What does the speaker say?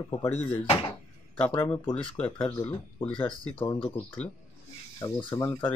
ଫୋପାଡ଼ିକି ଯାଇଛି। ତାପରେ ଆମେ ପୋଲିସକୁ ଏଫଆଇଆର୍ ଦେଲୁ। ପୋଲିସ ଆସିକି ତଦନ୍ତ କରୁଥିଲେ ଏବଂ ସେମାନେ ତାର।